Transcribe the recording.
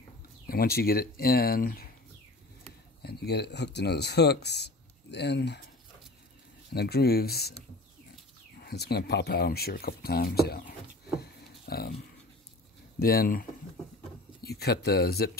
And once you get it in and you get it hooked into those hooks, then in the grooves, it's going to pop out, I'm sure, a couple times, yeah. Then you cut the zip